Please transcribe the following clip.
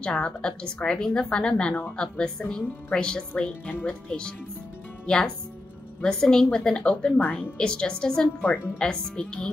Job of describing the fundamental of listening graciously and with patience. Yes, listening with an open mind is just as important as speaking.